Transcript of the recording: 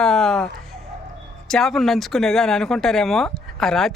చేపను నంచుకునేది అని అనుకుంటారేమో. ఆ రాత్రి.